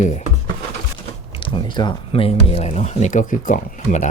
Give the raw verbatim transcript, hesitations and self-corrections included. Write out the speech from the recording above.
ตรงนี้ก็ไม่มีอะไรเนาะอันนี้ก็คือกล่องธรรมดา